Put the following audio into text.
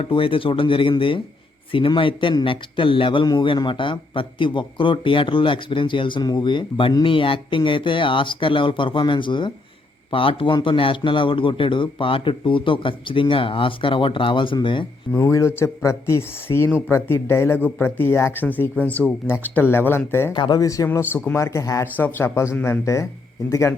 2 అయితే చూడడం జరిగింది. సినిమా అయితే next level movie అనమాట. ప్రతి ఒక్కరూ థియేటర్లో ఎక్స్పీరియన్స్ చేయాల్సిన మూవీ. బన్నీ యాక్టింగ్ అయితే Oscar level performance. Part 1తో national award కొట్టాడు. పార్ట్ 2తో ఖచ్చితంగా ఆస్కార్ అవార్డు రావాల్సిందే. మూవీలో వచ్చే ప్రతి సీను, ప్రతి డైలాగు, ప్రతి action sequence next level అంతే. కథ విషయంలో సుకుమార్కి హ్యాట్స్ ఆఫ్ చెప్పాల్సిందంటే, ఎందుకంటే.